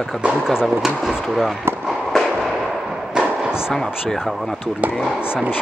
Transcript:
Taka dwójka zawodników, która sama przyjechała na turniej, sami się